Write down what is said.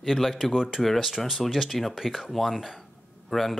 You'd like to go to a restaurant, so we'll just pick one random.